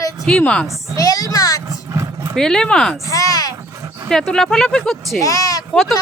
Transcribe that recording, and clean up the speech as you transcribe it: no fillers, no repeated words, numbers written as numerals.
কি মাছ? বেল মাছ। বেলে মাছ? হ্যাঁ। এত লাফালাফি করছে? হ্যাঁ। কত?